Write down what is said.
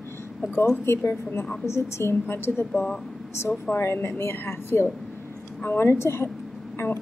A goalkeeper from the opposite team punted the ball so far it met me at half field. I wanted to.